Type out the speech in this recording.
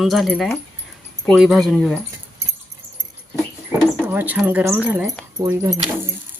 झालेला आहे, पोळी भाजून घेऊया. तवा छान गरम झाला आहे, पोळी भाजून घेऊया.